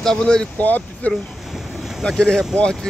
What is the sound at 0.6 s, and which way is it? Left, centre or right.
Speech, left.